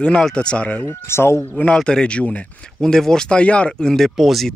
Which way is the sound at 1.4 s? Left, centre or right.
Left.